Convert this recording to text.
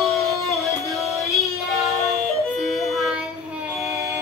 दूरियां फिलहाल है।